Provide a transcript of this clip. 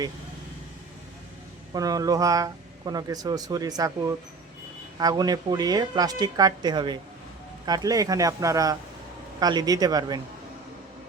কোনো লোহা, কোনো কিছু ছুরি চাকু আগুনে পুড়িয়ে প্লাস্টিক কাটতে হবে। কাটলে এখানে আপনারা কালি দিতে পারবেন।